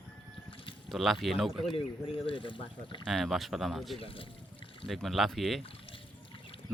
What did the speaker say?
তো লাফিয়ে নৌকা, হ্যাঁ বাঁশপাতা মাছ দেখবেন লাফিয়ে।